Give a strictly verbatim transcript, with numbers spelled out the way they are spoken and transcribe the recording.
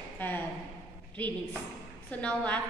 uh, readings. So now after.